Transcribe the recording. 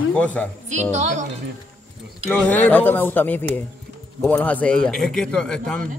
Cosas. Sí, todo. Los Esto me gusta a mí, fíjate. Cómo los hace ella. Es que estos están.